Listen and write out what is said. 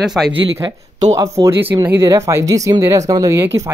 5G लिखा है तो अब 4G SIM नहीं दे रहा है, 5G SIM दे रहा है। इसका मतलब ये है कि